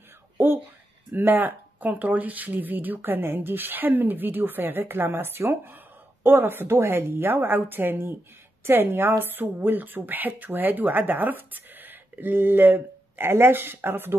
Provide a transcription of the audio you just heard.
و ما كونتروليتش les vidéos. كان عندي شحال من فيديو فيه réclamation ورفضوها ليا، وعاوتاني تانية سولت وبحثت وهادي وعاد عرفت علاش رفضوا.